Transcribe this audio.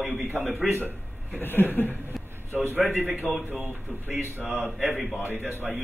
You become a prison. So it's very difficult to please everybody. That's why.